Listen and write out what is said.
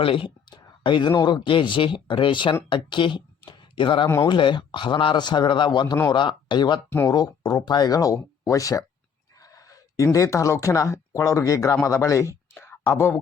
ಬಳಿ 500 KG ration ಅಕ್ಕಿ, ಇದರ ಮೌಲ್ಯ 16,153 ರೂಪಾಯಿಗಳು ವಶ. ಇಂಡಿ ತಾಲೂಕಿನ ಕೊಳರುಗಿ ಗ್ರಾಮದ ಬಳಿ ಅಬೂಬ್.